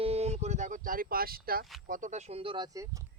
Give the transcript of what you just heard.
করে দেখো চারিপাশটা কতটা সুন্দর আছে।